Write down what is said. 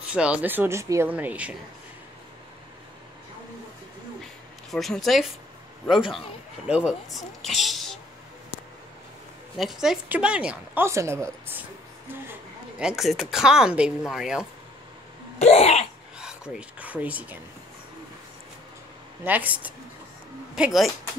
So this will just be elimination. First one safe, Rotom, no votes. Yes! Next safe, Jibanyan, also no votes. Next is the calm Baby Mario. Bleh! Great, crazy again. Next, Piglet.